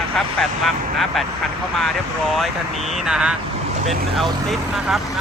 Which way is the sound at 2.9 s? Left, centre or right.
Centre.